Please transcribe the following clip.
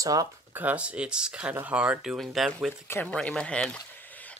Top, because it's kind of hard doing that with the camera in my hand.